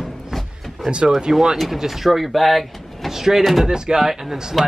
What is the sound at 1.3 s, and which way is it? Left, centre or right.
Speech, centre.